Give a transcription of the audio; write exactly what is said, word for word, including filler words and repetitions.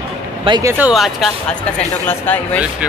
भाई, कैसा हुआ आज का आज का सेंटा क्लॉज का इवेंट?